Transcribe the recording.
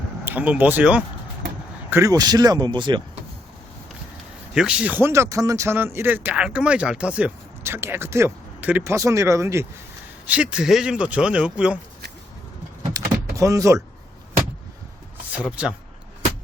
한번 보세요. 그리고 실내 한번 보세요. 역시 혼자 타는 차는 이래 깔끔하게 잘 타세요. 차 깨끗해요. 트립 파손이라든지 시트 해짐도 전혀 없고요. 콘솔, 서랍장.